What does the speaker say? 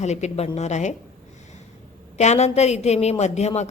थालीपीठ बनणार आहे. त्यानंतर इथे मी मध्यम.